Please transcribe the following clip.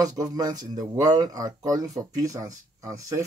Governments in the world are calling for peace and safe.